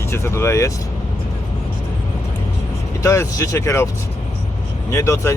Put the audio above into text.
Widzicie, co tutaj jest? I to jest życie kierowcy.